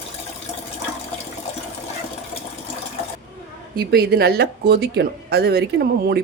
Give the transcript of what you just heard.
இப்போ இது நல்லா கொதிக்கணும். அது வரைக்கும் நம்ம மூடி.